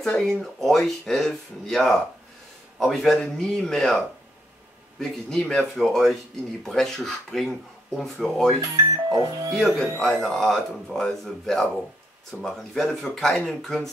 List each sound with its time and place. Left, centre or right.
0.0 s speech: centre
8.5 s speech: right
9.5 s speech: centre